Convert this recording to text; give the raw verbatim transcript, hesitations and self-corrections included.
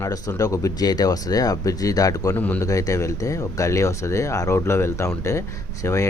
నడుస్తుంటే ఒక బ్రిడ్జి అయితే వస్తుంది. ఆ బ్రిడ్జి దాటుకొని ముందుకైతే వెళ్తే ఒక గల్లీ వస్తుంది. ఆ రోడ్లో వెళ్తూ ఉంటే శివయ్య.